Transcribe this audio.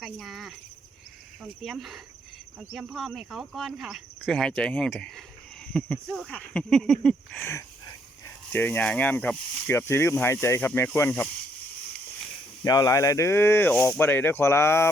กะหญ้า ต้องเตรียมพร้อมให้เขาก่อนค่ะ คือหายใจแห้งแต่ สู้ค่ะ เจอหญ้างามครับ เกือบสิลืมหายใจครับแม่ควรครับ ยาวหลายหลายเด้อออกบ่ได้เด้อขอรับ